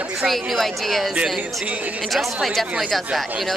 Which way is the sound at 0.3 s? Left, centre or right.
Centre.